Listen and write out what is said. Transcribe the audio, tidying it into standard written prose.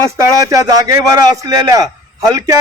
स्थळाच्या जागेवर असलेल्या हलक्या.